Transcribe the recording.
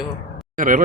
Rero.